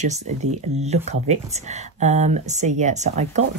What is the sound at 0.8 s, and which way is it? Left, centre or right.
Speech, centre.